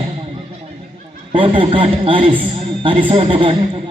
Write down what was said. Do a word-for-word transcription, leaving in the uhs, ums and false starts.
Auto കാട്ട് Aris, Aris auto കാട്ട്.